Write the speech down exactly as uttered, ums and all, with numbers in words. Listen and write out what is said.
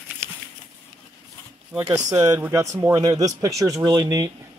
Like I said, we got some more in there. This picture is really neat.